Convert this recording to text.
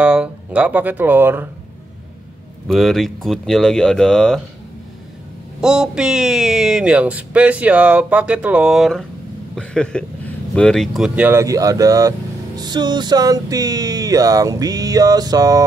Nggak pakai telur. Berikutnya lagi ada Upin yang spesial pakai telur. Berikutnya lagi ada Susanti yang biasa.